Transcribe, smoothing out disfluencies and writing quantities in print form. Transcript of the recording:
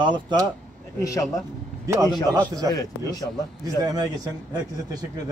Sağlıkta İnşallah. Bir adım daha atacak Evet, diyoruz. inşallah. Biz de emeğe geçen herkese teşekkür ederiz.